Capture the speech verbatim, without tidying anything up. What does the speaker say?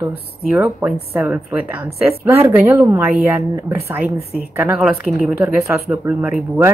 nol koma tujuh fluid ounces. Nah, harganya lumayan bersaing sih, karena kalau Skin Game itu harganya seratus dua puluh lima ribuan.